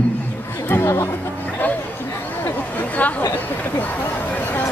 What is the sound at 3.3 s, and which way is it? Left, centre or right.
Speech, left.